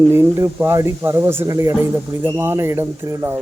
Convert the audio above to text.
நின்று பாடி பரவச நிலை அடைந்த புனிதமான இடம் திருநாவலூர்.